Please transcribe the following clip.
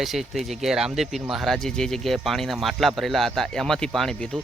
છે તે જગ્યાએ રામદેવ પીર મહારાજે જે જગ્યાએ પાણીના માટલા ભરેલા હતા એમાંથી પાણી પીધું.